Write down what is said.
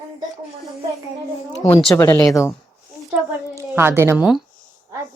ఉంచబడలేదు. ఆ దినము.